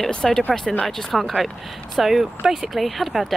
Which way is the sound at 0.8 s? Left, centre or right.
Centre.